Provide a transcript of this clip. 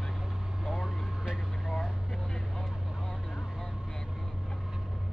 The horn was as big as the car. Well, he honked the horn and the car back up.